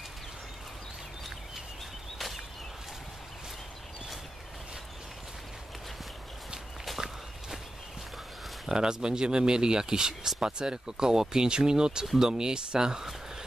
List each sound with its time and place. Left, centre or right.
7.0 s walk: centre
8.6 s speech: centre